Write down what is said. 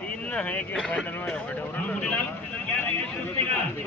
तीन है कि फाइनल में खड़े हो रहे।